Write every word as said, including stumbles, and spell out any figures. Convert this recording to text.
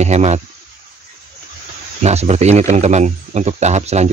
Hemat. Nah, seperti ini teman-teman untuk tahap selanjutnya.